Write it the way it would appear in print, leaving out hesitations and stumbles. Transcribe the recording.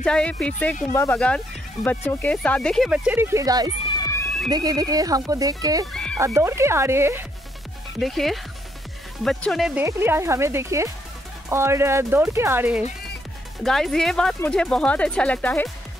चाहे फिर से कुंभा बागान बच्चों के साथ। देखिए बच्चे, देखिए गाइस, देखिए देखिए हमको देख के दौड़ के आ रहे हैं। देखिए बच्चों ने देख लिया है हमें, देखिए, और दौड़ के आ रहे हैं। गाइस ये बात मुझे बहुत अच्छा लगता है।